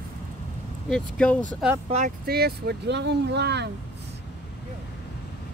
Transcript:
It goes up like this with long lines.